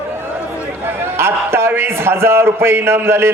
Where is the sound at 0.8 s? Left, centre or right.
Right.